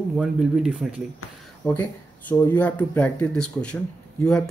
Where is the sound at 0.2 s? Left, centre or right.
Centre.